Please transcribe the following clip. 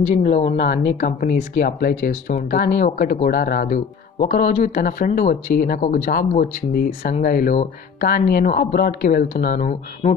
లో ఉన్న అన్ని కంపెనీస్కి అప్లై చేస్తూ ఉంటుంది, కానీ ఒక్కటి కూడా రాదు. ఒకరోజు తన ఫ్రెండ్ వచ్చి నాకు ఒక జాబ్ వచ్చింది సంఘైలో, కానీ నేను అబ్రాడ్కి వెళ్తున్నాను, నువ్వు